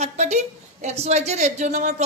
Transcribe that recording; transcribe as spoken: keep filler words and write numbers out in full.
Third party X Y Z. এর জন্য আমার।